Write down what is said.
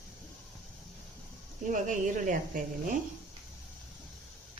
ಇವಾಗ ಈರುಳ್ಳಿ ಹಾಕ್ತಾಯಿದ್ದೀನಿ.